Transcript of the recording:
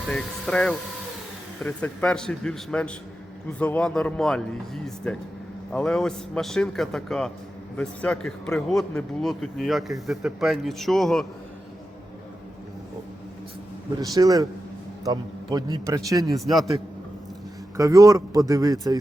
X-Trail 31 більш-менш кузова нормальні, їздять. Але ось машинка така, без всяких пригод, не було тут ніяких ДТП, нічого. Рішили там по одній причині зняти ковёр, подивитися. І